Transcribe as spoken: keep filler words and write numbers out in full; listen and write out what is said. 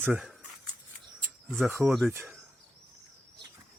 Це заходить.